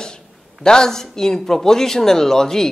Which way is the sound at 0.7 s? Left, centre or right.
Centre.